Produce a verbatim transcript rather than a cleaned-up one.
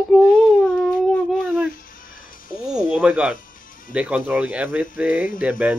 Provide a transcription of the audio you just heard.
Oh, oh my God. They controlling everything. They ban.